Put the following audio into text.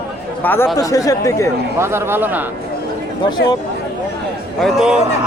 বাজার তো শেষের দিকে। বাজার ভালো না। দর্শক হয়তো।